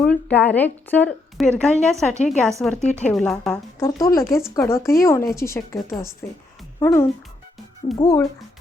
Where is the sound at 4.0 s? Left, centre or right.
Centre.